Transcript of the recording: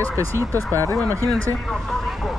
Pesitos para arriba, imagínense.